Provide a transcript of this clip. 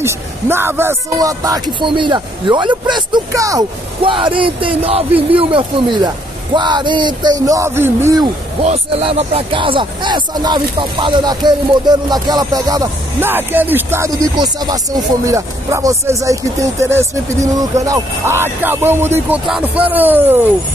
Na versão ataque, família. E olha o preço do carro, 49 mil, minha família. 49 mil. Você leva pra casa essa nave topada naquele modelo, naquela pegada, naquele estado de conservação, família. Pra vocês aí que tem interesse, vem pedindo no canal. Acabamos de encontrar no feirão.